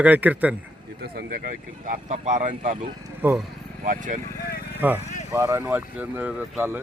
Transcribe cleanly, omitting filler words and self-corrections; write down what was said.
सगळे कीर्तन. इथं संध्याकाळी कीर्तन, आत्ता पारायण चालू. हो. वाचन. हा. पारायण वाचन चालू.